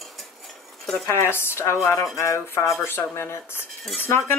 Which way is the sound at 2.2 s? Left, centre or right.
Left.